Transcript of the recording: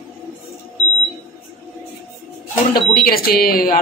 உருண்டை பிடிக்கிற.